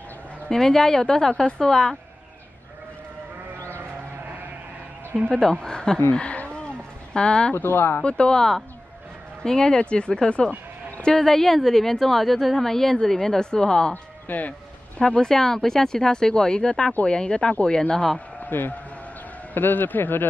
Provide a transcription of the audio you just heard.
你们家有多少棵树啊？听不懂。嗯。啊？不多啊。不多啊，应该有几十棵树，就是在院子里面种啊，就是他们院子里面的树哈。对。它不像其他水果，一个大果园一个大果园的哈。对，它都是配合着。